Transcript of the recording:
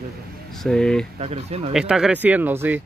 Sí. Está creciendo, ¿viste? Está creciendo, sí.